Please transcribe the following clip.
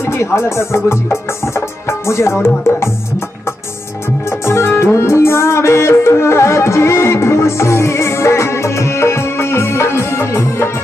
की हालत है प्रभु जी, मुझे रोना आता है। दुनिया में सच्ची खुशी नहीं।